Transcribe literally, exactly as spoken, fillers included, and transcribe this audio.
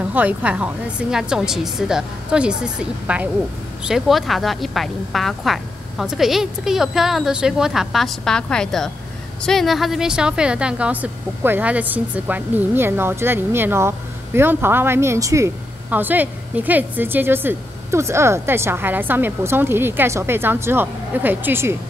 很厚一块哈，那是应该众起司的，众起司是一百五，水果塔的一百零八块。好，这个诶，这个也有漂亮的水果塔，八十八块的。所以呢，它这边消费的蛋糕是不贵的，它在亲子馆里面哦，就在里面哦，不用跑到外面去。好，所以你可以直接就是肚子饿带小孩来上面补充体力，盖手背章之后，又可以继续。